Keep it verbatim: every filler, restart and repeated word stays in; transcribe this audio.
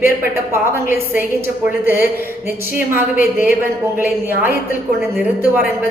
இப்பேற்பட்ட பாவங்களை செய்கின்ற பொழுது நிச்சயமாகவே தேவன் உங்களை நியாயத்தில் கொண்டு நிறுத்துவார் என்பதை.